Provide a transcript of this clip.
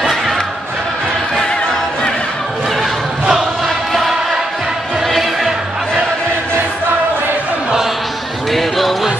River was